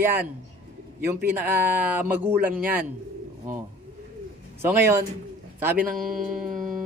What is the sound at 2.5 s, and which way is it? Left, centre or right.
Speech, right.